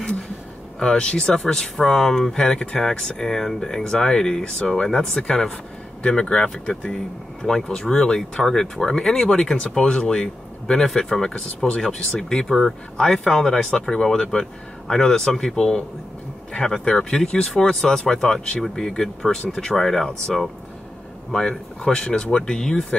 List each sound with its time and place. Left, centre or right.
0.7 s speech: left
6.6 s speech: left
7.7 s speech: centre